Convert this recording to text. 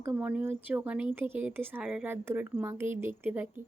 মনে হচ্ছে ওখানেই থেকে যেতে, সারা রাত ধরে মাকেই দেখতে থাকি।